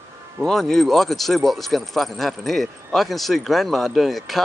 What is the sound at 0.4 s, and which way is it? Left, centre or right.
Speech, centre.